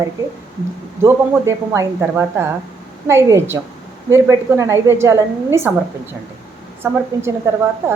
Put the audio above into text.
ధూపము దీపము అయిన తర్వాత నైవేద్యం, మీరు పెట్టుకున్న నైవేద్యాలన్నీ సమర్పించండి. సమర్పించిన తర్వాత.